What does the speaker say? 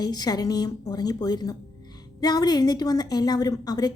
ശരണ്യയും ഉറങ്ങിപ്പോയിരുന്നു. രാവിലെ എഴുന്നേറ്റ് വന്ന എല്ലാവരും അവരെ